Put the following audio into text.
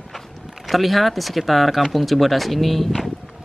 Terlihat di sekitar Kampung Cibodas ini.